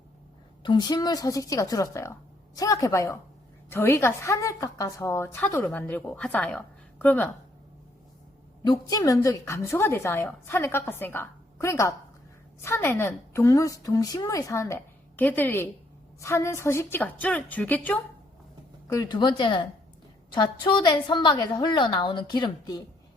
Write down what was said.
동식물 서식지가 줄었어요. 생각해봐요. 저희가 산을 깎아서 차도를 만들고 하잖아요. 그러면 녹지 면적이 감소가 되잖아요. 산을 깎았으니까. 그러니까 산에는 동식물이 사는데 걔들이 사는 서식지가 줄겠죠? 그리고 두 번째는 좌초된 선박에서 흘러나오는 기름띠.